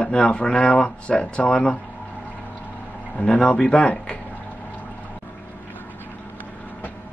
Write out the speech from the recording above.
Now for an hour, set a timer, and then I'll be back.